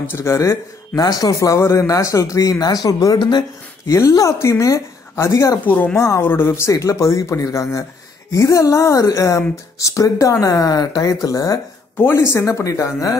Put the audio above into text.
காமிச்சிருக்காரு. National flower, national tree, national பேர்டுன்னு எல்லாத்தையுமே அதிகாரப்பூர்வமா அவரோட வெப்சைட்ல பதிவு பண்ணியிருக்காங்க. இதெல்லாம் ஸ்ப்ரெட் ஆன டயத்துல போலீஸ் என்ன பண்ணிட்டாங்க,